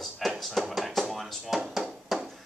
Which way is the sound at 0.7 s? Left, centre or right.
Centre.